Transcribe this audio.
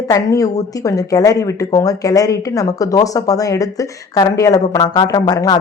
தண்ணியை ஊற்றி கொஞ்சம் கிளறி விட்டுக்கோங்க. கிளறிட்டு நமக்கு தோசை பதம் எடுத்து கரண்டியால் இப்போ நான் காட்டுறேன் பாருங்களேன்.